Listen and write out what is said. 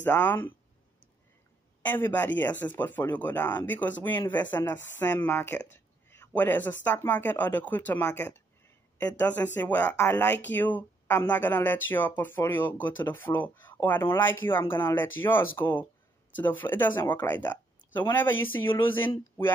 Down, everybody else's portfolio go down because we invest in the same market, whether it's a stock market or the crypto market. It doesn't say, well, I like you, I'm not going to let your portfolio go to the floor, or I don't like you, I'm going to let yours go to the floor. It doesn't work like that. So whenever you see you losing, we are